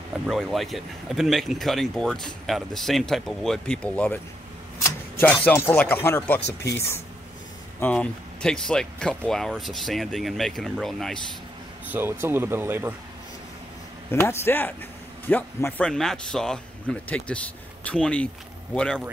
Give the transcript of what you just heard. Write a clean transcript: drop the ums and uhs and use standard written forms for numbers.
I really like it. I've been making cutting boards out of the same type of wood. People love it. Try to sell them for like $100 a piece. Takes like a couple hours of sanding and making them real nice. So it's a little bit of labor. And that's that. Yep, my friend Matt's saw. We're gonna take this 20 whatever.